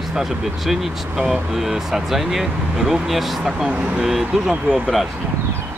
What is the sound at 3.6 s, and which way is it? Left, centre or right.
Speech, right.